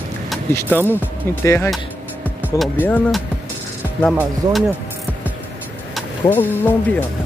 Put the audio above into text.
Estamos em terras colombianas, na Amazônia colombiana.